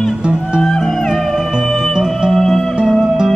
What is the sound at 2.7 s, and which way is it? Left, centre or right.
Music, centre.